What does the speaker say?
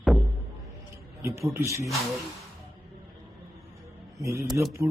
Deputy CM గారు, మీరు ఎల్లప్పుడూ.